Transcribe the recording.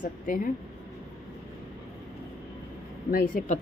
सकते हैं। मैं इसे।